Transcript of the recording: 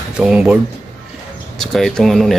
Itong board. Tsaka itong ano niya.